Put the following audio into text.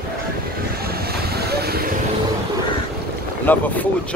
Another food.